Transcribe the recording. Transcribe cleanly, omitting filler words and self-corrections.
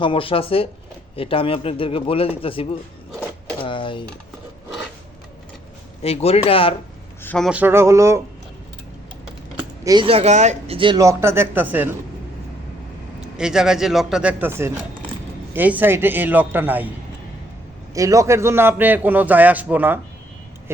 সমস্যা আছে, এটা আমি আপনাদেরকে বলে দিতেছি। এই গড়িটার সমস্যাটা হলো, এই জায়গায় যে লকটা দেখতাছেন, এই জায়গায় যে লকটা দেখতাছেন, এই সাইডে এই লকটা নাই। এই লকের জন্য আপনি কোনো যায় আসবো না।